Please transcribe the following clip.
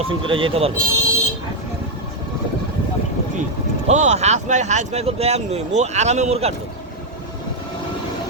Crossing করে যেতে পারবো। কি ও হাঁস মাই হাঁস মাই ব্যায়াম নই, মোর আরামে মোর কাটবো।